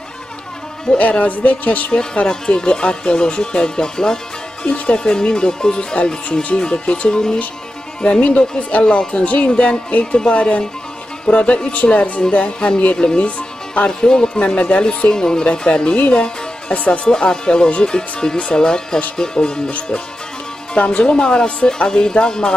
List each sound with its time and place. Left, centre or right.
0.9 s speech: left
1.2 s speech: left
2.2 s speech: left
4.6 s speech: left
5.0 s speech: left
8.0 s speech: left
8.8 s speech: left
12.5 s speech: left
14.4 s speech: left
16.1 s speech: left
17.0 s speech: left
20.7 s speech: left